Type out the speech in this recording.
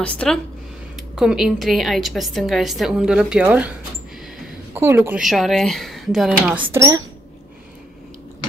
Noastră. Cum intri aici pe stânga este un dulăpior cu lucrușoare de ale noastre.